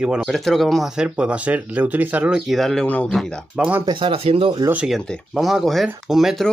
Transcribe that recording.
Y bueno, pero este lo que vamos a hacer pues va a ser reutilizarlo y darle una utilidad. Vamos a empezar haciendo lo siguiente. Vamos a coger un metro.